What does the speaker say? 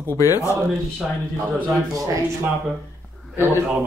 Geprobeerd? Alle medicijnen die er zijn voor om te slapen, helpt allemaal.